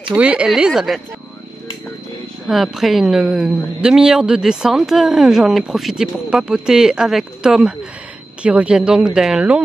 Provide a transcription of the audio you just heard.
Oui, Elizabeth. Après une demi-heure de descente, j'en ai profité pour papoter avec Tom qui revient donc d'un long